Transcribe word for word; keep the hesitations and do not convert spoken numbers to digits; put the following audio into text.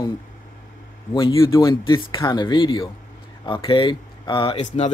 When you're doing this kind of video, okay? Uh, it's not.